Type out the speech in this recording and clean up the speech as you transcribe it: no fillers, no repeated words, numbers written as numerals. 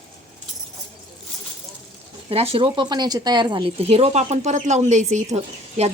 तर अशी रोपं पण याचे तयार झाली. तर हे रोप आपण परत लावून द्यायचं इथं या.